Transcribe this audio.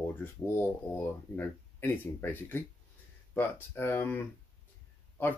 Or just war, or, you know, anything basically. But I've